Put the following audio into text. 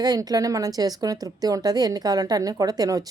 ఇంట్లోనే మనం చేసుకునే తృప్తి ఉంటుంది. ఎన్ని కావాలంటే అన్నీ కూడా తినవచ్చు.